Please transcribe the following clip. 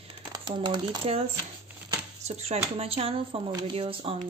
For more details, subscribe to my channel for more videos on